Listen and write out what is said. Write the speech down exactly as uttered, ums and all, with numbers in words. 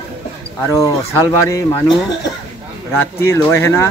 আৰু শালবাৰী মানুহ ৰাতি লৈ সেনা।